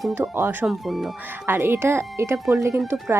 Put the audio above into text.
কিন্তু অসম্পূর্ণ। আর এটা এটা পরলে কিন্তু প্রায়।